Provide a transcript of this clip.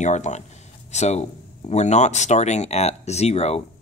Yard line. So we're not starting at 0.